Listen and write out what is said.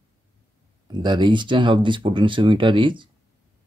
The resistance of this potentiometer is